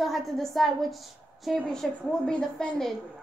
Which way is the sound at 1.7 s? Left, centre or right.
Centre.